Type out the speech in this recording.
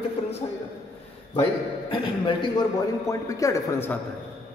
Difference आएगा। भाई melting और बॉइलिंग पॉइंट पे क्या डिफरेंस आता है?